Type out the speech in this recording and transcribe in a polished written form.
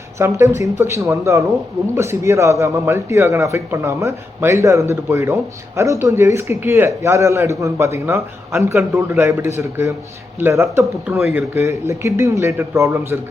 Sometimes infection வந்தாலும் ரொம்ப severe ஆகாமல், மல்டி ஆர்கன் அஃபெக்ட் பண்ணாமல் மைல்டாக இருந்துட்டு போயிடும். 65 வயசுக்கு கீழே யார் யாரெல்லாம் எடுக்கணும்னு பார்த்தீங்கன்னா, அன்கண்ட்ரோல்டு டயபெட்டிஸ் இருக்குது, இல்லை ரத்த புற்றுநோய் இருக்குது, இல்லை kidney related problems இருக்குது.